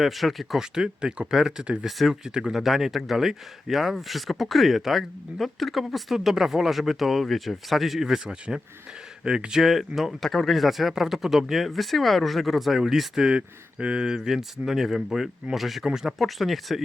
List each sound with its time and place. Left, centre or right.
0.0 s speech: centre
0.6 s speech: centre
9.6 s speech: centre
13.3 s speech: right; by 16.8 s centre